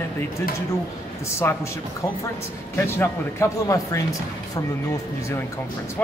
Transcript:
At the Digital Discipleship Conference, catching up with a couple of my friends from the North New Zealand Conference.